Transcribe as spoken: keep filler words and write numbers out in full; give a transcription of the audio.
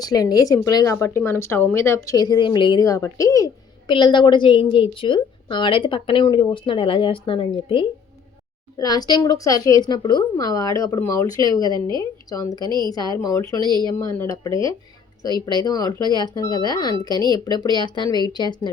లేండి, సింపులే కాబట్టి మనం స్టవ్ మీద చేసేది ఏం లేదు కాబట్టి పిల్లలతో కూడా చేయించేయచ్చు. మా వాడైతే పక్కనే ఉండి చూస్తున్నాడు ఎలా చేస్తున్నానని చెప్పి. లాస్ట్ టైం కూడా ఒకసారి చేసినప్పుడు మా వాడు అప్పుడు మౌల్డ్స్ లేవు కదండి, సో అందుకని ఈసారి మౌల్డ్స్లోనే చెయ్యమ్మా అన్నాడు అప్పుడే. సో ఇప్పుడైతే మౌల్డ్స్లో చేస్తాను కదా, అందుకని ఎప్పుడెప్పుడు చేస్తాను వెయిట్ చేస్తున్నాడు.